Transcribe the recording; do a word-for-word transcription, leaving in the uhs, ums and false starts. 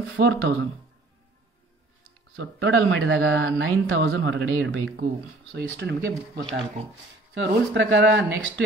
Four thousand. So total ಮಾಡಿದಾಗ nine thousand ಹೊರಗಡೆ ಇಡಬೇಕು. ಸೊ ಇಷ್ಟು ನಿಮಗೆ ಗೊತ್ತಾಗಬೇಕು. ಸೊ ರೂಲ್ಸ್ ಪ್ರಕಾರ ನೆಕ್ಸ್ಟ್.